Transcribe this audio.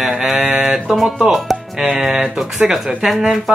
もともと、癖が強い天然パ